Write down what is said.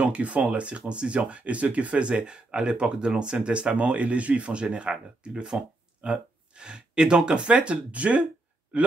Qui font la circoncision et ceux qui faisaient à l'époque de l'Ancien Testament et les Juifs en général qui le font. Hein. Et donc, en fait, Dieu,